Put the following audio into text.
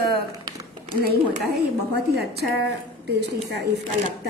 नहीं होता है, ये बहुत ही अच्छा टेस्ट इसका लगता।